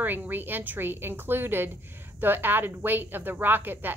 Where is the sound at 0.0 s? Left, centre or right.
Right.